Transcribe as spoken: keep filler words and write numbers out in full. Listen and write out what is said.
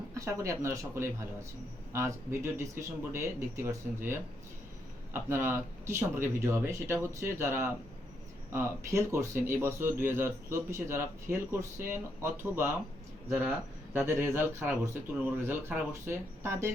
আশা করি আপনারা সকলেই ভালো আছেন। আজ ভিডিও ডিসক্রিপশন বোর্ডে দেখতে পাচ্ছেন যে আপনারা কি সম্পর্কে ভিডিও হবে, সেটা হচ্ছে যারা ফেল করছেন এই বছর দুই হাজার চব্বিশে, যারা ফেল করছেন অথবা যারা যাদের রেজাল্ট খারাপ হচ্ছে, তুলনামূলক রেজাল্ট খারাপ হচ্ছে, তাদের।